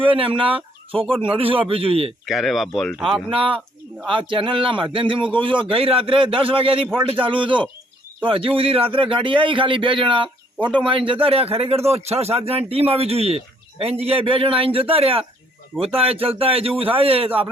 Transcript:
જોઈએ ને એમના શોકોઝ નોટિસો આપવી જોઈએ. ક્યારે આ ફોલ્ટ? આપના આ ચેનલના માધ્યમથી હું કહું છું, ગઈ રાત્રે 10 વાગ્યાથી ફોલ્ટ ચાલુ હતો, તો હજી સુધી રાત્રે ગાડી આવી, ખાલી બે જણા ઓટો મારીને જતા રહ્યા. ખરેખર તો 6-7 જણાની ટીમ આવી જોઈએ, એની જગ્યાએ બે જણા આવીને જતા રહ્યા. હોતા હે ચલતા હે જેવું થાય છે તો આપણે.